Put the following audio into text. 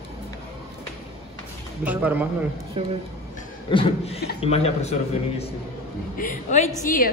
Bicho para mais não. Deixa eu ver. Imagina a professora vendo isso. Oi, tia.